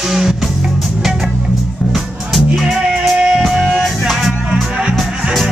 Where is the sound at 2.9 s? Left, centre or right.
Centre.